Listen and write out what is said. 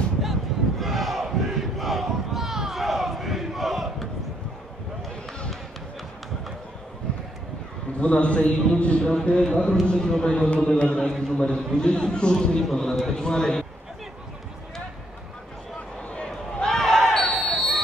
W 12 minucie bramkę dla drużyny Chrobrego zdobywa grający z numerem 26 Konrad Kaczmarek.